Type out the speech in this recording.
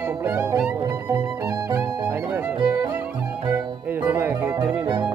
Completa, ahí no es. Ellos nomás que terminen.